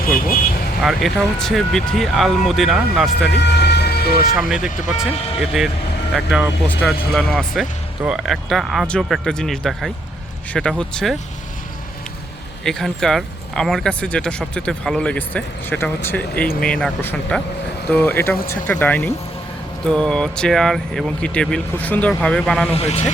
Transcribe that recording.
করব। আর এটা হচ্ছে বিথি আল মদিনা নার্সারি। তো সামনে দেখতে পাচ্ছেন এদের একটা পোস্টার ঝোলানো আছে। তো একটা আজব একটা জিনিস দেখাই, সেটা হচ্ছে এখানকার আমার কাছে যেটা সবচেয়ে ভালো লেগেছে সেটা হচ্ছে এই মেইন আকর্ষণটা। তো এটা হচ্ছে একটা ডাইনিং। তো চেয়ার এবং কি টেবিল খুব সুন্দরভাবে বানানো হয়েছে।